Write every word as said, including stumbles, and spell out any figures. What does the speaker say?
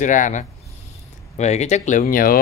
Nữa. Về cái chất liệu nhựa.